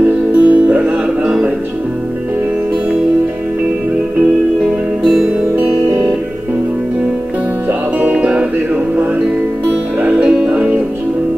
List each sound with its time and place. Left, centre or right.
0.3 s music: right
5.6 s music: right
8.2 s music: right
10.0 s music: right